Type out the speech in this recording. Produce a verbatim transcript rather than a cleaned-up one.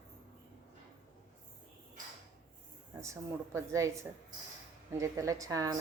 असं मुडपत जायचं, म्हणजे त्याला छान.